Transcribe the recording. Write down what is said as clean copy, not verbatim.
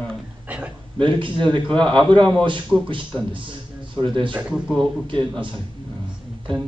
メルキゼデクはアブラハムを祝福したんです。それで祝福を受けなさい。天